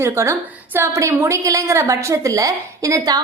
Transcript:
முடிச்சிருக்கணும். ஸோ அப்படி முடிக்கலைங்கிற பட்சத்தில் இந்த